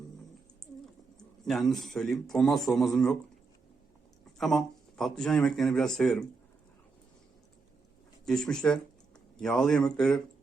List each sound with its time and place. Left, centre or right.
1.5 s speech: centre
4.4 s speech: centre
8.2 s speech: centre